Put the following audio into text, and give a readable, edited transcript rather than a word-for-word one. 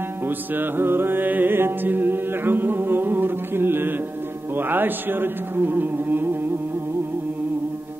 وسهرت العمر كله وعاشرتكم.